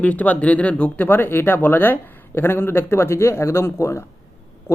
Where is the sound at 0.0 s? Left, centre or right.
Centre.